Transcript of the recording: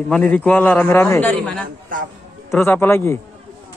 Mandi di kuala rame-rame. Dari mana? Terus apa lagi?